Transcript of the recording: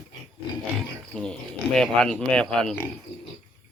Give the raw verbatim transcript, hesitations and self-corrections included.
นี่แม่พันธุ์แม่พันธุ์